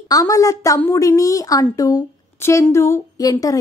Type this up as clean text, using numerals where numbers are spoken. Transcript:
అమల తమ్ముడిని అంటూ చందు ఎంటర్.